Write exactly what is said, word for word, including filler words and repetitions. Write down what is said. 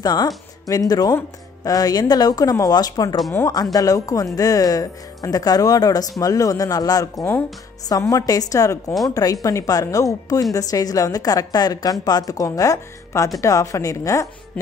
தான் வெந்துடும். எந்த அளவுக்கு நம்ம வாஷ் பண்ணுறோமோ அந்த அளவுக்கு வந்து அந்த கருவாடோட ஸ்மெல்லு வந்து நல்லாயிருக்கும். செம்ம டேஸ்ட்டாக இருக்கும். ட்ரை பண்ணி பாருங்கள். உப்பு இந்த ஸ்டேஜில் வந்து கரெக்டாக இருக்கான்னு பார்த்துக்கோங்க. பார்த்துட்டு ஆஃப் பண்ணிடுங்க.